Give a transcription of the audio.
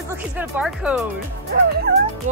Look, he's got a barcode.